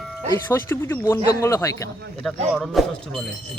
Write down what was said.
এই ষষ্ঠী পুজো বন জঙ্গলে হয় কেন? এটাকে অরণ্য ষষ্ঠী বলে।